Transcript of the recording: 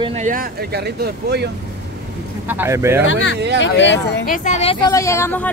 Ven allá el carrito de pollo. Ahí vean. Buena idea, Es que esa vez solo llegamos al